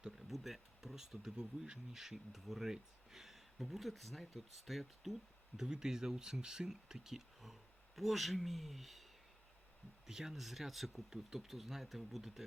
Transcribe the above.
Буде просто дивовижніший дворець. Ви будете, знаєте, от стояти тут, дивитись за цим всім, такі: "Боже мій, я не зря це купив". Тобто, знаєте, ви будете.